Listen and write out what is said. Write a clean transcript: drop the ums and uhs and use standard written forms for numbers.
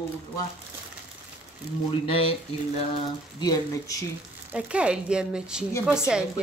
Guarda, il Moulinet, il DMC. E che è il DMC? Il DMC? Cos'è il